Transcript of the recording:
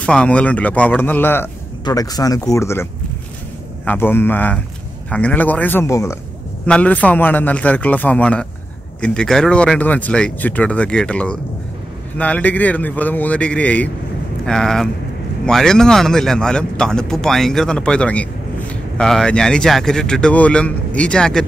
ഫാമുകളുണ്ടല്ലോ, അപ്പോൾ അവിടെ നിന്നുള്ള പ്രൊഡക്ട്സാണ് കൂടുതലും. അപ്പം അങ്ങനെയുള്ള കുറേ സംഭവങ്ങൾ. നല്ലൊരു ഫാമാണ്, നല്ല തിരക്കുള്ള ഫാമാണ്. ഇന്ത്യക്കാരോട് പറയേണ്ടത് മനസ്സിലായി ചുറ്റുവട്ടത്തൊക്കെ ആയിട്ടുള്ളത്. 4 ഡിഗ്രി ആയിരുന്നു, ഇപ്പോൾ അത് 3 ഡിഗ്രി ആയി. മഴയൊന്നും കാണുന്നില്ല, എന്നാലും തണുപ്പ് ഭയങ്കര തണുപ്പായി തുടങ്ങി. ഞാൻ ഈ ജാക്കറ്റ് ഇട്ടിട്ട് പോലും ഈ ജാക്കറ്റ്